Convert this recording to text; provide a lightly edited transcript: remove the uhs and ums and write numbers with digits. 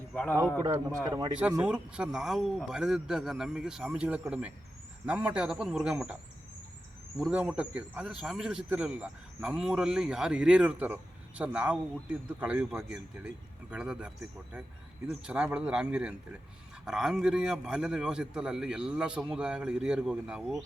ಭಾಳ ನಾವು ಕೂಡ ನಮಸ್ಕಾರ ಮಾಡಿ. ಸರ್ 100 ಸರ್, ನಾವು ಬಾಲ್ಯದಿದ್ದಾಗ ನಮಗೆ ಸ್ವಾಮೀಜಿಗಳ ಕಡಿಮೆ. ನಮ್ಮ ಮಠ ಯಾವುದಪ್ಪ ಅಂದ್ರೆ ಮುರುಘಾ ಮಠ. ಮುರುಘಾ ಮಠಕ್ಕೆ ಆದರೆ ಸ್ವಾಮೀಜಿಗಳು ಸಿಗ್ತಿರಲಿಲ್ಲ. ನಮ್ಮೂರಲ್ಲಿ ಯಾರು ಹಿರಿಯರು ಇರ್ತಾರೋ ಸರ್, ನಾವು ಹುಟ್ಟಿದ್ದು ಕಳವಿ ಭಾಗ್ಯ ಅಂತೇಳಿ, ಬೆಳೆದದ್ದು ಹರ್ತಿಕೋಟೆ, ಇದು ಚೆನ್ನಾಗಿ ಬೆಳೆದದ್ದು ರಾಮಗಿರಿ ಅಂತೇಳಿ. ರಾಮಗಿರಿಯ ಬಾಲ್ಯದ ವ್ಯವಸ್ಥೆ ಇತ್ತಲ್ಲ, ಅಲ್ಲಿ ಎಲ್ಲ ಸಮುದಾಯಗಳ ಹಿರಿಯರಿಗೆ ಹೋಗಿ ನಾವು.